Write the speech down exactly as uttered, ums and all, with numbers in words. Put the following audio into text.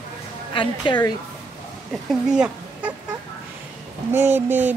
And Kerry. Mia. May, May,